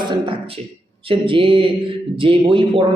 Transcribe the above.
থাকছে। সে যে যে বই পড়।